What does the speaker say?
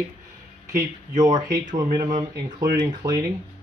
Keep your heat to a minimum, including cleaning.